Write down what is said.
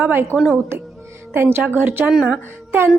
बायको नव्हते. त्यांच्या घरच्यांना.